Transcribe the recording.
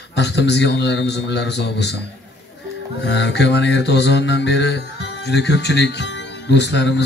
Baxtimizga onalarimiz umrlari uzoq bo'lsin. Uka, mana erta ozondan beri juda ko'pchilik do'stlarimiz.